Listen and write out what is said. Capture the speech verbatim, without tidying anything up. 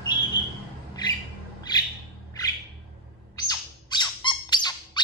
(no speech)